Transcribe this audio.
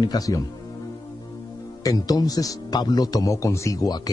Fornicación. Entonces Pablo tomó consigo aquellos.